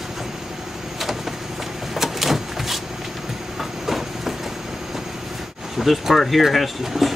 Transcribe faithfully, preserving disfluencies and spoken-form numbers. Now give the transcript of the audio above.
So this part here has to